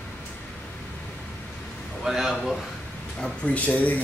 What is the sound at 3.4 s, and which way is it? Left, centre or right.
Speech, left.